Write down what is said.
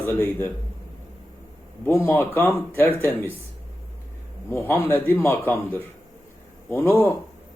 Yazılıydı. Bu makam tertemiz, Muhammedi makamdır. Onu